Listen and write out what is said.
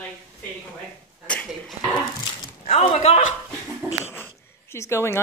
Like fading away. Okay. Oh my god! She's going.